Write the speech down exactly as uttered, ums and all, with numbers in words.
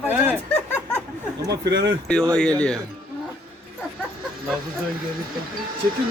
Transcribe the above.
Ama freni Yola geliyor. Çekin.